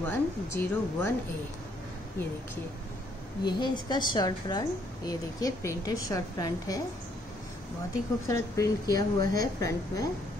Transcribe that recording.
101A। ये देखिए, ये है इसका शर्ट फ्रंट। ये देखिए, printed shirt front है, बहुत ही खूबसूरत प्रिंट किया हुआ है फ्रंट में।